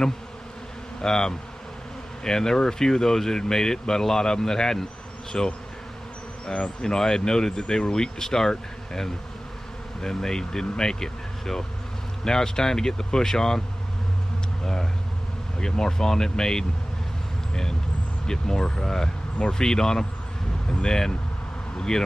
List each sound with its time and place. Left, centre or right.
1.0 s speech: centre
14.6 s speech: centre
18.2 s speech: centre